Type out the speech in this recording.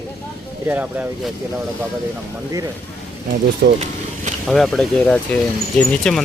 અત્યારે આપણે આવી ગયા ચેલાવાડા બાબાદેવના મંદિરે. અને દોસ્તો, હવે આપણે જઈ રહ્યા છે જે નીચે.